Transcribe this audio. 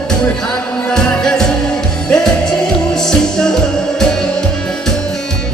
물 한 바가지 맺채우시던.